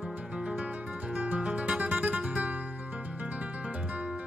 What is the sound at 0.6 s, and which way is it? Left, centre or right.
Music, right.